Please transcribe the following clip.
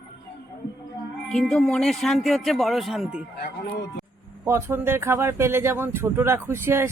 কিন্তু মনের শান্তি হচ্ছে বড় শান্তি। পছন্দের খাবার পেলে যেমন ছোটরা খুশি হয়।